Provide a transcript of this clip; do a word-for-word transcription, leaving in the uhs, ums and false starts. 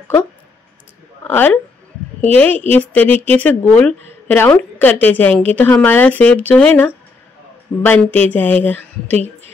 को और ये इस तरीके से गोल राउंड करते जाएंगे तो हमारा शेप जो है ना बनते जाएगा। तो।